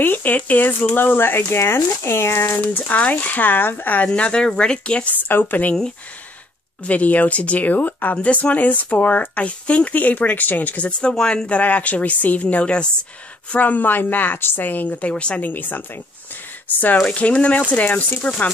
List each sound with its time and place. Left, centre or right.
0.0 s speech: left
2.6 s speech: left
4.1 s speech: centre
5.1 s speech: left
6.9 s speech: left; by 11.4 s centre
11.4 s speech: left
15.4 s speech: left
17.1 s speech: left